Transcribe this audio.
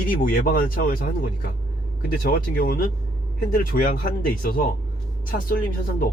미리 뭐 예방하는 차원에서 하는 거니까. 근데 저 같은 경우는 핸들 조향하는 데 있어서 차 쏠림 현상도.